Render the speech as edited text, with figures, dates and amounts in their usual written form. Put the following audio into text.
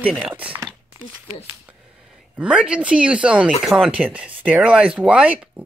Out. Emergency use only content. Sterilized wipe.